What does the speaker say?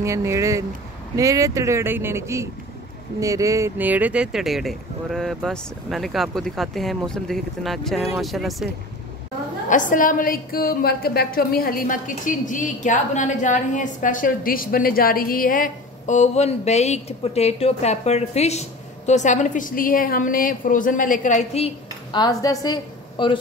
नेड़े नेड़े तड़ेड़े ही नहीं जी, नेड़े नेड़े ते तड़ेड़े। और बस मैंने कहा आपको दिखाते हैं, मौसम देखिए कितना अच्छा है माशाल्लाह से। अस्सलाम वालेकुम, welcome back to Ammi Haleema kitchen. जी क्या बनाने जा रहे हैं, स्पेशल डिश बनने जा रही है, oven baked potato pepper fish. तो सैमन फिश ली है हमने, फ्रोज़न में लेकर आई थी आजदा से, और।